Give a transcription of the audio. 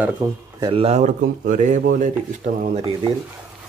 എല്ലാവർക്കും ഒരേപോലെ ഇഷ്ടമാവുന്ന രീതിയിൽ.